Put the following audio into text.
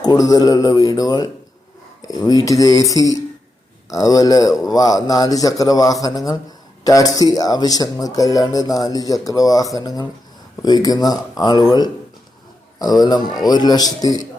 കൂടുതലുള്ള വീടുകൾ, വീട്ടിലെ AC, അതുപോലെ നാല് ചക്ര വാഹനങ്ങൾ, ടാക്സി ആവശ്യങ്ങൾക്കല്ലാണ്ട് നാല് ചക്ര വാഹനങ്ങൾ ഉപയോഗിക്കുന്ന ആളുകൾ, അതുപോലെ 1 ലക്ഷത്തി.